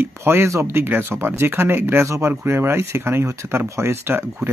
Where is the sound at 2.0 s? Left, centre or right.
Right.